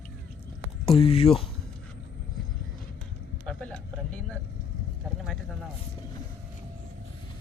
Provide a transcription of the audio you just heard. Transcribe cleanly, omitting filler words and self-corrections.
അയ്യോ. കുഴപ്പമില്ല, ഫ്രണ്ടിൽ നിന്ന് തെരഞ്ഞു മാറ്റി തന്നാൽ മതി.